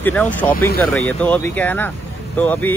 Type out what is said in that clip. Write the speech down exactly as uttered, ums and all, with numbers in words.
ना वो शॉपिंग कर रही है, तो अभी क्या है ना, तो अभी।